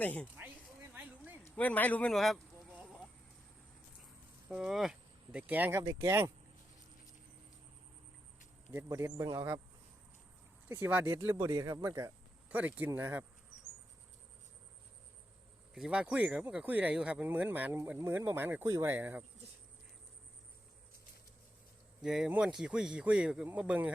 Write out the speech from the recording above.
นี่ ไม้บ่แม่นไม้หลุมนี่ แม่นไม้หลุมแม่นบ่ครับ บ่ บ่ บ่ โอ้ย ได้แกงครับ ได้แกง เด็ดบ่เด็ดเบิ่งเอาครับ จักสิว่าเด็ดหรือบ่เด็ดครับ มันก็พอได้กินนะครับ ก็สิว่าคุยก็มันก็คุยได้อยู่ครับ มันเหมือนหมาน เหมือนบ่หมานก็คุยบ่ได้นะครับ เดี๋ยวม่วนขี้คุยขี้คุยมาเบิ่ง